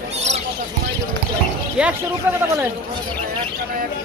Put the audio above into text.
100 রুপিয়া কথা বলে।